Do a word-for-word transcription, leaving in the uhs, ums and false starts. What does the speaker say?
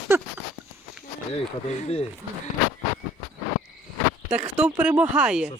Эй, подожди. Так хто перемагає?